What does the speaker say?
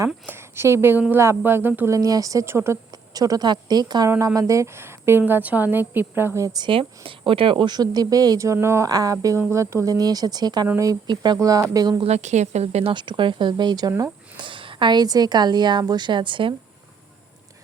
সেই বেগুনগুলো আব্বু একদম তুলে নিয়ে আসছে ছোট ছোট থাকতেই, কারণ আমাদের বেগুন গাছে অনেক পিঁপড়া হয়েছে, ওটার ওষুধ দিবে এই জন্য বেগুনগুলো তুলে নিয়ে এসেছে, কারণ ওই পিঁপড়াগুলো বেগুনগুলো খেয়ে ফেলবে, নষ্ট করে ফেলবে এই জন্য। আর এই যে কালিয়া বসে আছে।